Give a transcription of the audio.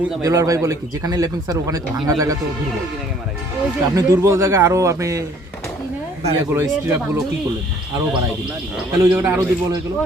দেলোয়ার ভাই বলে কি, যেখানে ল্যাপিং স্যার ওখানে তো ভাঙা জায়গা তো দুর্বল, আপনি দুর্বল জায়গা আরও আপনি ইয়েগুলো স্ট্রাপগুলো কি করলেন, আরও বাড়াই দিলেন, তাহলে ওই জায়গাটা আরও দুর্বল হয়ে গেল।